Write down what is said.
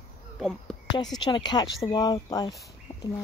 Bump. Jess is trying to catch the wildlife at the moment.